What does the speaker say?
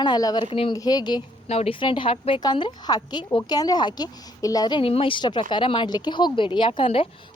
ಅಲ್ಲ ವರ್ಕ್ ನಿಮ್ಗೆ ಹೇಗೆ ನಾವು ಡಿಫ್ರೆಂಟ್ ಹಾಕಬೇಕಂದ್ರೆ ಹಾಕಿ, ಓಕೆ ಅಂದರೆ ಹಾಕಿ, ಇಲ್ಲಾಂದರೆ ನಿಮ್ಮ ಇಷ್ಟ ಪ್ರಕಾರ ಮಾಡಲಿಕ್ಕೆ ಹೋಗಬೇಡಿ. ಯಾಕಂದರೆ.